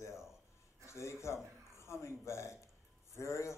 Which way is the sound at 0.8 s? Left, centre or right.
Left.